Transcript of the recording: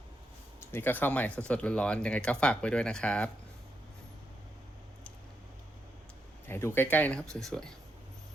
นี่ก็เข้าใหม่สดๆร้อนๆยังไงก็ฝากไว้ด้วยนะครับ ให้ดูใกล้ๆนะครับ สวยๆ